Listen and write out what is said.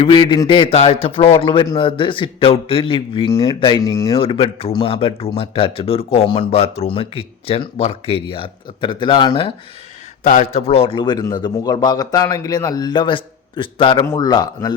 ഈ വീടിന്റെ താഴത്തെ ഫ്ലോറിൽ വരുന്നത് sit out, living, dining, ഒരു ബെഡ്റൂം, ആ ബെഡ്റൂം അറ്റാച്ച്ഡ്, ഒരു common bathroom, kitchen, work area, അത്തരത്തിലാണ് താഴത്തെ ഫ്ലോറിൽ വരുന്നത്. മുകൾ ഭാഗത്താണെങ്കിൽ നല്ല വിസ്താരമുള്ള നല്ല